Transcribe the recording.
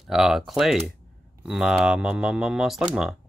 Clay, Slugma.